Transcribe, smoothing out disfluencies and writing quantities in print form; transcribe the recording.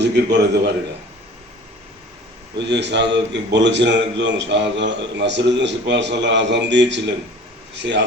জিকির করাতে পারি না। ওই যে শাহজাহানকে বলেছিলেন একজন, শাহ নাসিরুদ্দিন সিপাহসালার আজান দিয়েছিলেন, সেই।